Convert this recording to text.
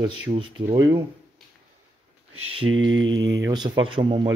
Și usturoiul. Și eu o să fac și o mămăligă.